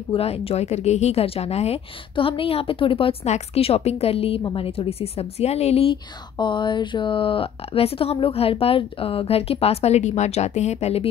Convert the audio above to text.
पूरा एंजॉय करके ही घर जाना है। तो हमने यहाँ पे थोड़ी बहुत स्नैक्स की शॉपिंग कर ली, मम्मा ने थोड़ी सी सब्जियाँ ले ली। और वैसे तो हम लोग हर बार घर के पास वाले डीमार्ट जाते हैं, पहले भी।